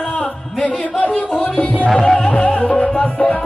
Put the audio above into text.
मेरी मजबूरी है।